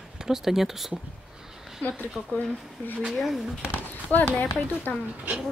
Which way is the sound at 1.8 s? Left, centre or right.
Left.